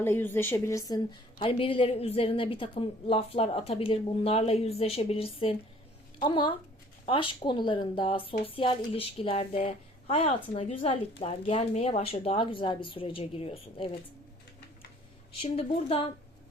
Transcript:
Yüzleşebilirsin. Hani birileri üzerine bir takım laflar atabilir, bunlarla yüzleşebilirsin. Ama aşk konularında, sosyal ilişkilerde hayatına güzellikler gelmeye başlıyor. Daha güzel bir sürece giriyorsun. Evet. Şimdi burada